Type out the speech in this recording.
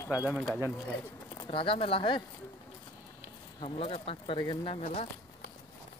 राजा में गाजन है। राजा मेला है हम लोग का पांच परगना मेला।